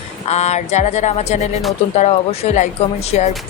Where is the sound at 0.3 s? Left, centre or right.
Left.